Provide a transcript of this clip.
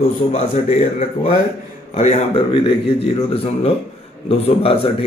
262 air रखवा है और यहाँ पर भी देखिए 0.262।